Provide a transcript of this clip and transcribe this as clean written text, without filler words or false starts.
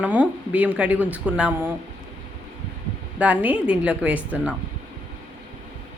మనము బియ్యం కడిగి ఉంచుకున్నాము, దాన్ని దీంట్లోకి వేస్తున్నాం.